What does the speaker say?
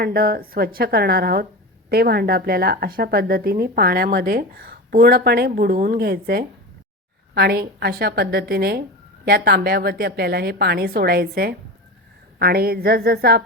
भांडं स्वच्छ करणार आहोत ते भांडं आपल्याला अशा पद्धतीने पाण्यामध्ये पूर्णपणे बुडवून घ्यायचं आहे आणि अशा पद्धतीने या तांब्यावरती आपल्याला हे पाणी सोडायचं आहे. आणि जसजसं